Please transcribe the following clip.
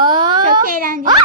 Çok eğlenceli.